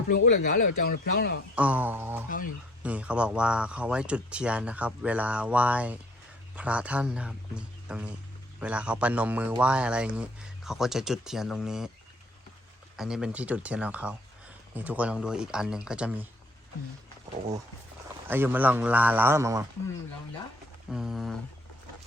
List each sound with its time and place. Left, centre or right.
0.1 s speech: left
0.5 s speech: left
0.8 s speech: left
1.5 s speech: centre
13.0 s speech: centre
18.3 s speech: centre
20.9 s speech: centre